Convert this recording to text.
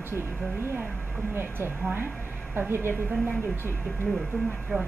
Trị với công nghệ trẻ hóa. Và hiện giờ thì Vân đang điều trị được nửa gương mặt rồi.